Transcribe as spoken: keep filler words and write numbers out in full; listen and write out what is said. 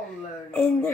In de